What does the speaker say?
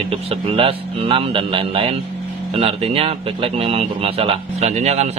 Hidup 11, 6, dan lain-lain. Dan artinya backlight memang bermasalah. Selanjutnya akan